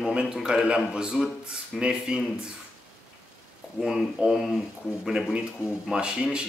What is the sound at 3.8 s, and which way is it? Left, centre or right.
Speech, centre.